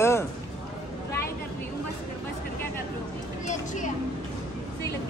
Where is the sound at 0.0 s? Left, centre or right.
Centre.